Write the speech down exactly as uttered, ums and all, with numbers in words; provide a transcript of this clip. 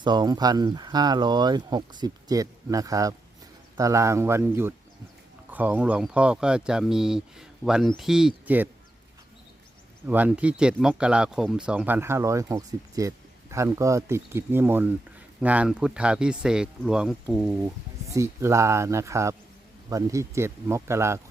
สองพันห้าร้อยหกสิบเจ็ด นะครับ ตารางวันหยุด ของหลวงพ่อก็จะมีวันที่ เจ็ด วันที่ เจ็ด มกราคม สองพันห้าร้อยหกสิบเจ็ด ท่านก็ติดกิจนิมนต์งานพุทธาภิเษกหลวงปู่ศิลานะครับ วันที่ เจ็ด มกราคม